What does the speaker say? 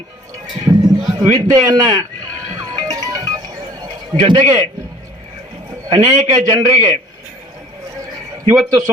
ವಿದ್ಯೆಯನ್ನು ಜೊತೆಗೆ ಅನೇಕ ಜನರಿಗೆ ಇವತ್ತು.